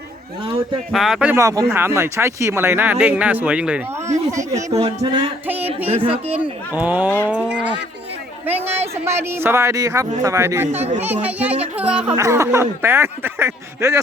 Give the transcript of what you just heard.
เราจะ ป้าจำลองผมถามหน่อยใช้ครีมอะไรหน้าเด้งหน้าสวยจังเลยเนี่ย 21ก่อนชนะ TP Skin อ๋อ เป็นไงสบายดี สบายดีครับสบายดี เพลงให้ยายจากเทือเขาบอก แต่งเดี๋ยวจะ